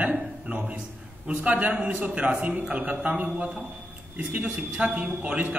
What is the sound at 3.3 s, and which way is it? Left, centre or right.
A man's voice, right.